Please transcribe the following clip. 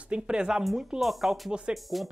Tem que prezar muito o local que você compra.